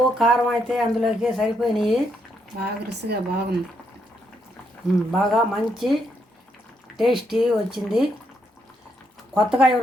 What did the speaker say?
కారం అయితే అందులోకి సరిపోయినాయి. బాగా రుచిగా బాగుంది. బాగా మంచి టేస్టీ వచ్చింది. కొత్తగా.